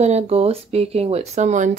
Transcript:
Gonna go speaking with someone.